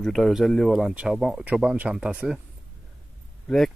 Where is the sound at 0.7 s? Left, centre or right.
Centre.